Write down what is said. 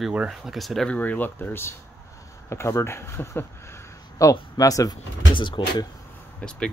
Everywhere, like I said, everywhere you look, there's a cupboard. Oh, massive. This is cool too. Nice big.